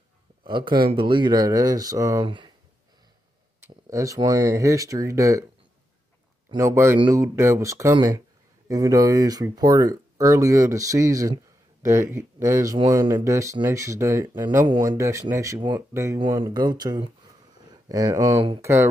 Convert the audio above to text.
I couldn't believe that. That's one in history that nobody knew that was coming, even though it was reported earlier the season that that is one of the destinations, that the number one destination they want to go to. And Kyrie.